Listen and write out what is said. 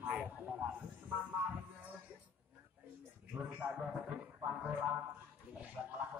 Saudara Risma Mario. Belum saja depan bola. Melakukan.